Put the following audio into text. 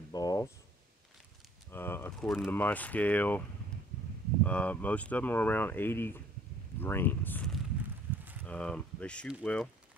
Balls. According to my scale, most of them are around 80 grains. They shoot well.